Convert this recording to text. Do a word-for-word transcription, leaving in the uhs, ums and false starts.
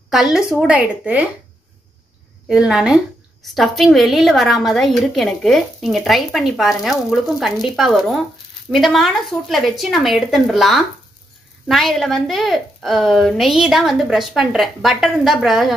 கல் சூடாக எடுத்து இதில் நான் ஸ்டஃபிங் வெளியில் வராமல் தான் இருக்குது எனக்கு. நீங்கள் ட்ரை பண்ணி பாருங்கள், உங்களுக்கும் கண்டிப்பாக வரும். மிதமான சூட்டில் வச்சு நம்ம எடுத்துடலாம். நான் இதில் வந்து நெய் தான் வந்து ப்ரஷ் பண்ணுறேன். பட்டர் இருந்தால் ப்ர